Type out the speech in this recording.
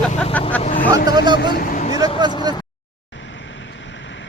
आता आपण नीरज पास.